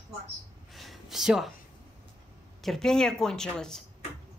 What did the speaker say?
Все. Терпение кончилось.